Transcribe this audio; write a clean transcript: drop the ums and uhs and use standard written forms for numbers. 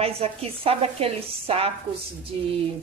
Mas aqui, sabe aqueles sacos de